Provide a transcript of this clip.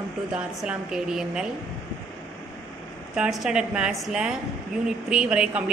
To Darussalam KDNL. Third standard மேத்ஸில் unit 3 வரை complete.